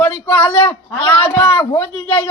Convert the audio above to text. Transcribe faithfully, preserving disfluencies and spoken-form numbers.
પડીકો હાલે. આ જો આ ફોજી જાય.